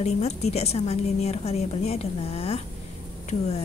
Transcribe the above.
Kalimat tidak samaan linear variabelnya adalah 2.